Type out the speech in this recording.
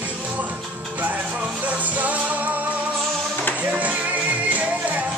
Right from the start. Yeah.